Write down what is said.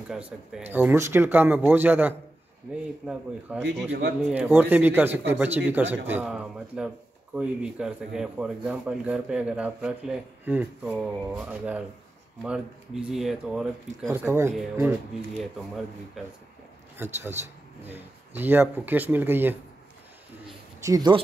कर सकते हैं। और मुश्किल काम है बहुत ज़्यादा? नहीं, इतना कोई ख़ास मुश्किल नहीं है। औरतें भी कर सकते हैं, बच्चे भी कर सकते हैं। हाँ, मतलब कोई भी कर सके। फॉर एग्जांपल घर पे अगर आप रख लें तो अगर मर्द बिजी है तो औरत भी कर सकती है, औरत बिजी है तो मर्द भी कर सकते हैं। अच्छा। जी, ये आपको कैश मिल गई है जी दोस्त।